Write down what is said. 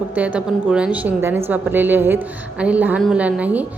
फक्त यात आपण गूळ आणि शेंगदाणेच वापरलेले आहेत आणि लहान मुलांनाही.